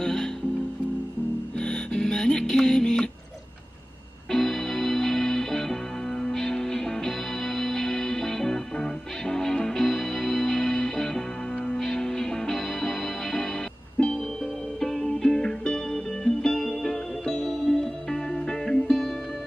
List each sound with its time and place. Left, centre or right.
0.0 s music: centre
1.6 s music: centre
4.3 s music: centre
14.0 s music: left
14.8 s music: centre